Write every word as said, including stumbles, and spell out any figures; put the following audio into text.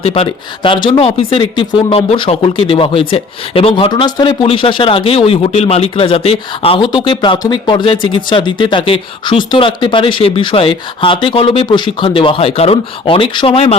পারে, তার জন্য অফিসের একটি ফোন নম্বর সকলকে দেওয়া হয়েছে এবং ঘটনাস্থলে পুলিশ আসার আগে ওই হোটেল মালিকরা যাতে আহতকে প্রাথমিক পর্যায়ে চিকিৎসা দিতে তাকে সুস্থ রাখতে পারে, সে বিষয়ে হাতে কলমে প্রশিক্ষণ দেওয়া হয়, কারণ অনেক সময়।